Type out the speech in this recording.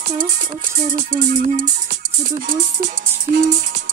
Ach, oczarował mnie twego głosu dźwięk.